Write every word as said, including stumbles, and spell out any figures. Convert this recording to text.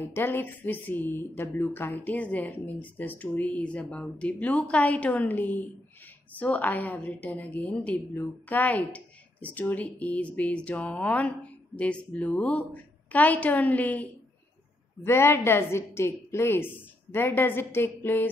Title, if we see the blue kite is there, means the story is about the blue kite only. So I have written again the blue kite. The story is based on this blue kite only. Where does it take place? Where does it take place?